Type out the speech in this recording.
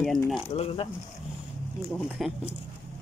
Yan na. Talaga na.